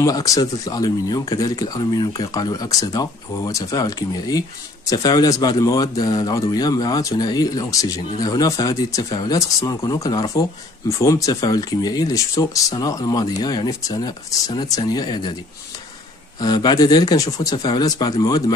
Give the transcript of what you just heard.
أكسدة الألومنيوم، كذلك الألومنيوم كيقالوا الأكسدة وهو تفاعل كيميائي. تفاعلات بعض المواد العضوية مع ثنائي الأكسجين. إذا هنا في هذه التفاعلات خصنا نكونوا كنعرفوا مفهوم التفاعل الكيميائي اللي شفتو السنة الماضية، يعني في السنة الثانية إعدادي. بعد ذلك نشوفوا تفاعلات بعض المواد.